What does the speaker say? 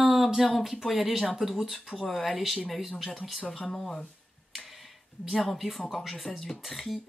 Bien rempli pour y aller, j'ai un peu de route pour aller chez Emmaüs, donc j'attends qu'il soit vraiment bien rempli. Il faut encore que je fasse du tri.